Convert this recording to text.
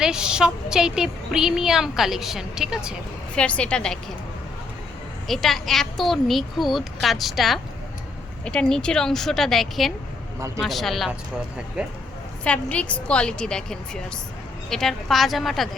সবচাইতে premium collection, ঠিক আছে ফিয়ার্স? এটা দেখেন, এটা এত নিখুঁত কাজটা। এটা নিচের অংশটা দেখেন, মাশাআল্লাহ। কাজ করা থাকবে। ফ্যাব্রিক্স কোয়ালিটি দেখেন ফিয়ার্স, এটার পাজামাটা।